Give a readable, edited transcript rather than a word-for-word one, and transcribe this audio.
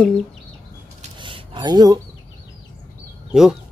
Ayo. Yuk.